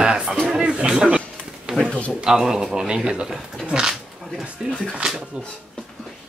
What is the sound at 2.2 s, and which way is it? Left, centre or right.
A man's voice, centre.